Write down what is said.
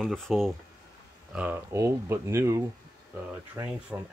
Wonderful old but new train from